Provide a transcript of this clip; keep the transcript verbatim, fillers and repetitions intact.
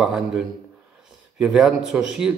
Behandeln. Wir werden zur